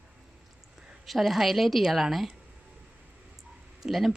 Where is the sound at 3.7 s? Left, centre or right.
Centre.